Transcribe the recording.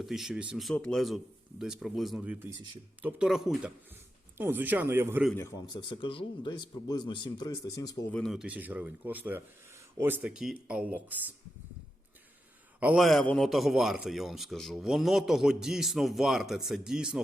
1800, лезо десь приблизно 2000. Тобто рахуйте. Ну, звичайно, я в гривнях вам це все кажу. Десь приблизно 7300, 7,5 тисяч гривень коштує ось такий Alox. Але воно того варте, я вам скажу. Воно того дійсно варте. Це дійсно.